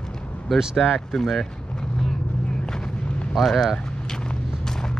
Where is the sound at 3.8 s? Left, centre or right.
Centre.